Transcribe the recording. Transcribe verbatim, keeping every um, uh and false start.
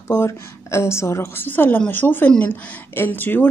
اخبار سارة، خصوصا لما أشوف ان الطيور.